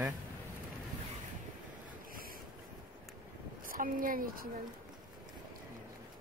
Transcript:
3년이 지난.